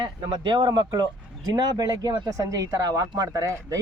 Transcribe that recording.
ನಮ್ಮ ದೇವರ ಮಕ್ಕಳು ದಿನ ಬೆಳಗ್ಗೆ ಮತ್ತು ಸಂಜೆ ಈ ಥರ ವಾಕ್ ಮಾಡ್ತಾರೆ.